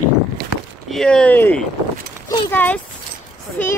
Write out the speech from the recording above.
Yay! Okay guys, see